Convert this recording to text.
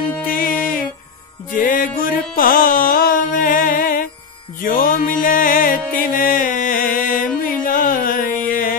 जे गुर पावे, जो मिले तिवें मिलाइए।